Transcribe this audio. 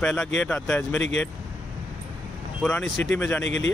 पहला गेट आता है अजमेरी गेट, पुरानी सिटी में जाने के लिए।